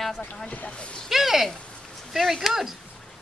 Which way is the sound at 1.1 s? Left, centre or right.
Centre.